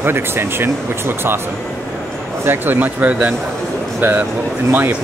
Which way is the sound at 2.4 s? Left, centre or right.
Right.